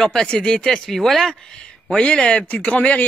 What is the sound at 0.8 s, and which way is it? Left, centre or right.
Speech, centre.